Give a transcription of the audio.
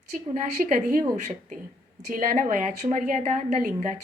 जी कुणाशी कधीही होऊ शकते, जिला ना वयाची मर्यादा ना लिंगाची.